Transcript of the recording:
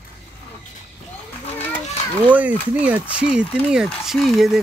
वो इतनी अच्छी, इतनी अच्छी, ये देखो।